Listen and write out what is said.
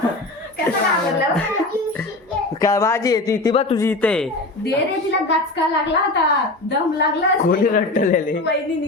कसा घाबरला बघ. काय भाजी आहे ती? ती बा तुझी इथे. दे रे, तिला गाचका लागला होता, दम लागला. कोणी रटलेले? वहिनीनी.